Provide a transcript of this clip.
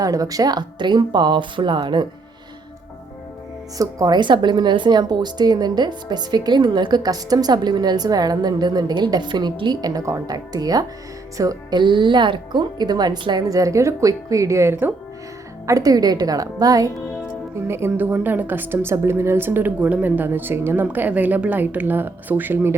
പക്ഷേ അത്രയും പവർഫുള്ളാണ്. സോ കുറേ സബ്ലിമിനൽസ് ഞാൻ പോസ്റ്റ് ചെയ്യുന്നുണ്ട്. സ്പെസിഫിക്കലി നിങ്ങൾക്ക് കസ്റ്റം സബ്ലിമിനൽസ് വേണമെന്നുണ്ടെന്നുണ്ടെങ്കിൽ ഡെഫിനറ്റ്ലി എന്നെ കോൺടാക്ട് ചെയ്യുക. സോ എല്ലാവർക്കും ഇത് മനസ്സിലായെന്ന് വിചാരിക്കും. ഒരു ക്വിക്ക് വീഡിയോ ആയിരുന്നു. അടുത്ത വീഡിയോ ആയിട്ട് കാണാം. ബൈ. പിന്നെ എന്തുകൊണ്ടാണ് കസ്റ്റം സബ്ലിമിനൽസിന്റെ ഒരു ഗുണം എന്താണെന്ന് വെച്ച് കഴിഞ്ഞാൽ, നമുക്ക് അവൈലബിൾ ആയിട്ടുള്ള സോഷ്യൽ മീഡിയ